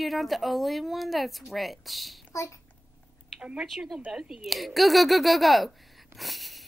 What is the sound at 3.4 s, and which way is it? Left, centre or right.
Speech, centre.